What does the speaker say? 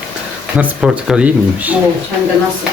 Nasıl, portakal iyi miymiş? Oo, sen de nasıl?